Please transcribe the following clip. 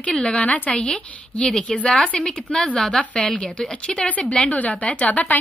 लगाना चाहिए। ये देखिए जरा से में कितना ज्यादा फैल गया, तो अच्छी तरह से ब्लेंड हो जाता है, ज्यादा टाइम।